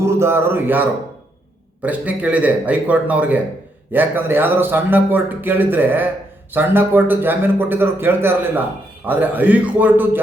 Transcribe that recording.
ದೂರುದಾರರು ಯಾರು? ಪ್ರಶ್ನೆ ಕೇಳಿದೆ ಹೈಕೋರ್ಟ್ನವ್ರಿಗೆ. ಯಾಕಂದರೆ ಯಾವ್ದಾದ್ರು ಸಣ್ಣ ಕೋರ್ಟ್ ಕೇಳಿದರೆ, ಸಣ್ಣ ಕೋರ್ಟು ಜಾಮೀನು ಕೊಟ್ಟಿದ್ದರು ಕೇಳ್ತಾ ಇರಲಿಲ್ಲ. ಆದರೆ ಹೈಕೋರ್ಟು.